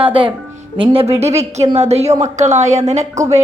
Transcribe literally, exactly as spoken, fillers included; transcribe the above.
നിന്നെ വിടുവിക്കുന്ന ദൈവമക്കളായ നിനക്കു.